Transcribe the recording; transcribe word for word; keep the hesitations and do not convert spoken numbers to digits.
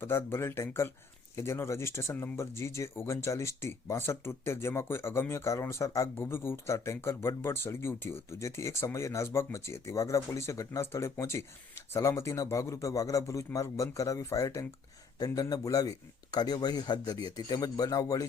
પદાર્થ ભરેલ ટેન્કર કે જેનો registration number G જે ઓગણચાલીસ ટી બાસઠ તોતેર, જેમાં કોઈ અગમ્ય કારણોસર આગ ભભૂકી ઉઠતા ટેન્કર ભટભટ સળગી ઉઠ્યું હતું, જેથી એક સમયે નાસભાગ મચી હતી. વાગરા પોલીસે ઘટના સ્થળે પહોંચી સલામતીના ભાગરૂપે વાગરા ભરૂચ માર્ગ બંધ કરાવી ફાયર ટેન્ક ટેન્ડરને બોલાવી કાર્યવાહી હાથ ધરી હતી. તેમજ બનાવવાળી.